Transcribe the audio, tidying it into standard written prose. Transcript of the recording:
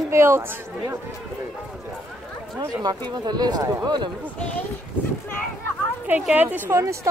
Beeld. Ja. Dat is makkelijk, want hij leest gewoon een boek. Kijk, hè, het is gewoon een.